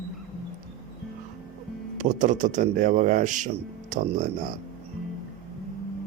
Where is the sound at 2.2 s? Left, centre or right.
Right.